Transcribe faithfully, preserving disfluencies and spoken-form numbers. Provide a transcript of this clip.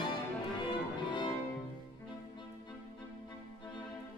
(no speech)